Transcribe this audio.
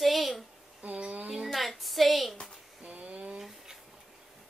Same. You're not same.